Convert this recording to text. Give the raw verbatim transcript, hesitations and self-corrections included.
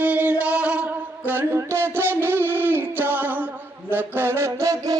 गेला कंठ जनीचा नकळत.